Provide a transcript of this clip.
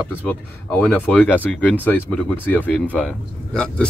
Das wird auch ein Erfolg, also gegönnt sei es Moto Guzzi auf jeden Fall. Ja, das